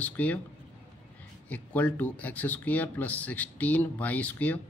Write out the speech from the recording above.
Square equal to x square plus 16 y square.